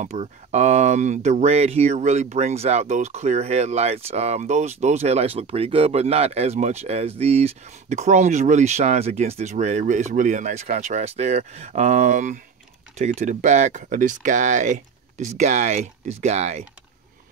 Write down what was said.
The red here really brings out those clear headlights. Those headlights look pretty good, but not as much as these. The chrome just really shines against this red. It's really a nice contrast there. Take it to the back of this guy, this guy, this guy.